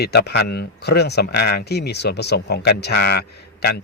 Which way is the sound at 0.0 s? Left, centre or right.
Left.